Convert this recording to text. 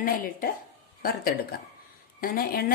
എണ്ണയിലിട്ട് വറുത്തെടുക്കാം. ഞാൻ എണ്ണ